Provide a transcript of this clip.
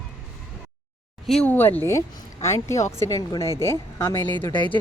ಈ ಹೂವಲ್ಲಿ ಆ್ಯಂಟಿ ಆಕ್ಸಿಡೆಂಟ್ ಗುಣ ಇದೆ. ಆಮೇಲೆ ಇದು.